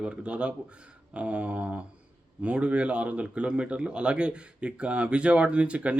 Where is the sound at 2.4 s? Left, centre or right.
Right.